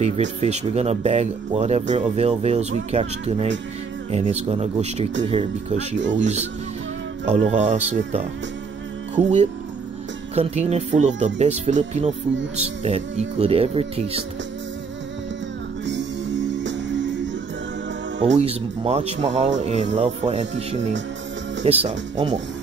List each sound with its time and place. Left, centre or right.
0.0 s speech: right
5.9 s speech: right
7.2 s speech: right
15.8 s music: right
18.3 s speech: right